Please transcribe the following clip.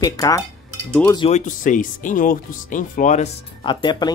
NPK 1286 em hortos, em floras, até para